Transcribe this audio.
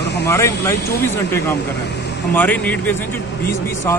और हमारा एम्प्लॉय 24 घंटे काम कर रहा है। हमारे नीड बेस हैं जो 20-20 साल।